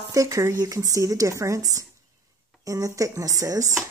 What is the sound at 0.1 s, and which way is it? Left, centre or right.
Speech, right.